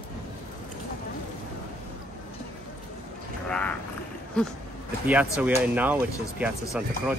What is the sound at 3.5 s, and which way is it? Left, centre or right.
Vehicle, centre.